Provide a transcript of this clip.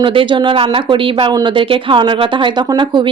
অন্যদের জন্য রান্না করি বা অন্যদেরকে খাওয়ানোর কথা হয় তখন না খুবই